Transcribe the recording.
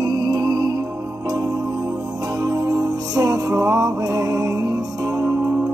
Say it for always.